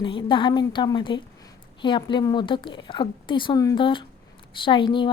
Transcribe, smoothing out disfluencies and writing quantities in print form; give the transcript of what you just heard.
नाही. 10 मिनटामध्ये हे आपले मोदक अगदी सुंदर शायनी.